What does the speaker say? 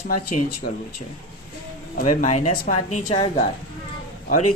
Change કરવું છે. હવે -5ની ચાર ઘાત ઓર.